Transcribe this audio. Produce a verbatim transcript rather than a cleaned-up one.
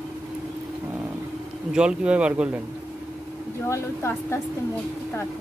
আহ, জল কীভাবে বার করলেন? জল ওই তো আস্তে আস্তে মরতে তারপর।